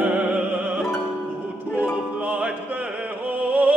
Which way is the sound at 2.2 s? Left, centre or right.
Centre.